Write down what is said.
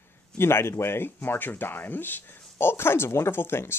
United Way, March of Dimes, all kinds of wonderful things.